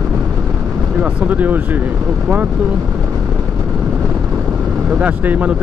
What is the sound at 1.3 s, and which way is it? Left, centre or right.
Speech, right.